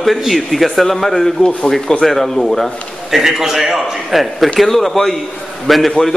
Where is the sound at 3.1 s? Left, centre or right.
Centre.